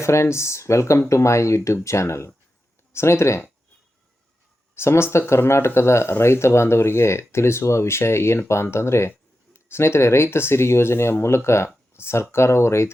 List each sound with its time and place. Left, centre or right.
0.0 s speech: left
4.7 s speech: left